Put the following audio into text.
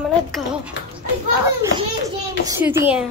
I'm gonna go up to the end.